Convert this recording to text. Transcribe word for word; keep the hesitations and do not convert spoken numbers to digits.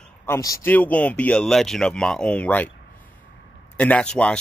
I'm still gonna be a legend of my own right. And that's why I